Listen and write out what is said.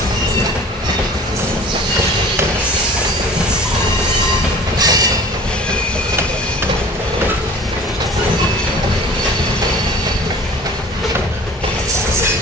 (no speech)